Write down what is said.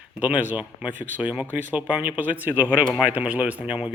Донизу ми фіксуємо крісло в певній позиції, догори ви маєте можливість на ньому.